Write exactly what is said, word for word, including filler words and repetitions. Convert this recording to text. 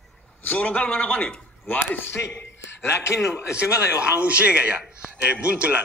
Suuragal ma noqoni, waa state. Laakiin isimada waxaan u sheegayaa ee Puntland.